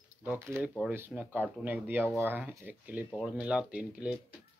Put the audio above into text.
दो क्लिप, और इसमें कार्टून एक दिया हुआ है, एक क्लिप और मिला, 3 क्लिप।